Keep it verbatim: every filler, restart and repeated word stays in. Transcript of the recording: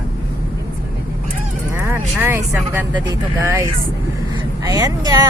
Ayan, nice. Ang ganda dito, guys. Ayan, guys.